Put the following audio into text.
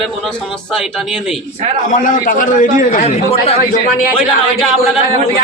কোনো সমস্যা এটা নিয়ে নেই। আমার নামে টাকাটা রেডি হয়ে গেছে। ওইটা না, ওইটা আপনাদের ভুল।